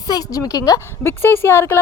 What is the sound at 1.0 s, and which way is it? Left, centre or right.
Speech, left.